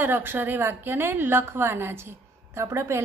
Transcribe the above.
અક્ષરે વાક્યને લખવાના છે. તો આપણે પહેલાં.